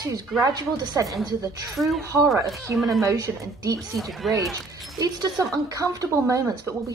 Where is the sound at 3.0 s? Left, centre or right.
Right.